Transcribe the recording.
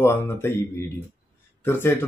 അന്നത്തെ ഈ വീഡിയോ. തീർച്ചയായിട്ടും.